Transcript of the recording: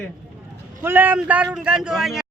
ખુલ્લેઆમ દારૂ ને ગાંજો અહીંયા.